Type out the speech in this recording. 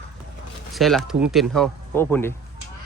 ใช่ล่ะถุงเต็นท์เฮาโอ้พุ่นดิ